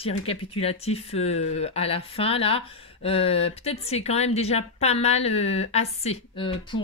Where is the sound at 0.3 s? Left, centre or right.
Centre.